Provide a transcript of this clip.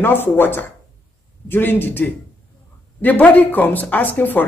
Enough water during the day, the body comes asking for.